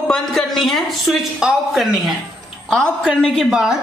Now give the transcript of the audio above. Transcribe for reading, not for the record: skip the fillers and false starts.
बंद करनी है, स्विच ऑफ करनी है। ऑफ करने के बाद।